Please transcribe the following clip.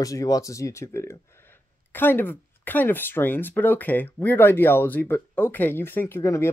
If you watch this YouTube video. Kind of strange, but okay. Weird ideology, but okay, you think you're going to be